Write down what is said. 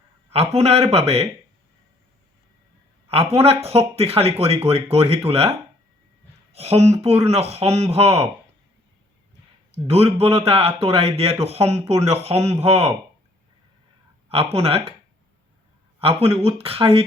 আপোনাৰ বাবে আপোনাক শক্তিশালী কৰি গঢ়ি তোলা সম্পূৰ্ণ সম্ভৱ। দুৰ্বলতা আঁতৰাই দিয়াটো সম্পূৰ্ণ সম্ভৱ। আপোনাক আপুনি উৎসাহিত।